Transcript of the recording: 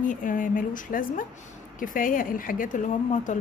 ملوش لازمة، كفاية الحاجات اللي هم طالبينها.